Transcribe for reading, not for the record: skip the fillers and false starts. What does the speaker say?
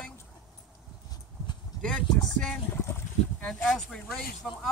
Dead to sin, and as we raise them up.